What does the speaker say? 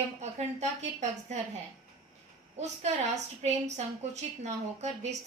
अखंडता के पक्षधर है। उसका राष्ट्र प्रेम संकुचित न होकर।